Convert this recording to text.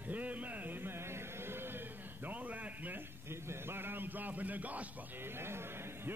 Amen. Amen. Don't like me. Amen. But I'm dropping the gospel. Amen.